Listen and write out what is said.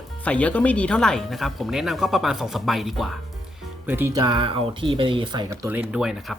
ใส่เยอะก็ไม่ดีเท่าไหร่นะครับ ผมแนะนำก็ประมาณ2-3ใบดีกว่า เพื่อที่จะเอาที่ไปใส่กับตัวเล่นด้วยนะครับ